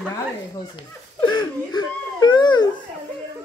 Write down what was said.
Grave, José.